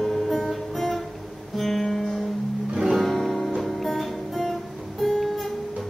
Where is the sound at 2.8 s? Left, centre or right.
Centre.